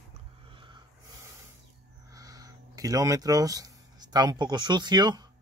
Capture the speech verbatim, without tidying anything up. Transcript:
Kilómetros, está un poco sucio.